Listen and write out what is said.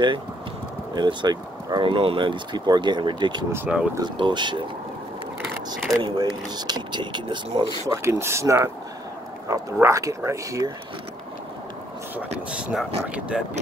And it's like, I don't know, man. These people are getting ridiculous now with this bullshit. So anyway, you just keep taking this motherfucking snot out the rocket right here. Fucking snot rocket that.